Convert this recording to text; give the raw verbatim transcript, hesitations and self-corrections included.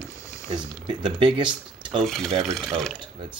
Is the biggest toke you've ever toked. Let's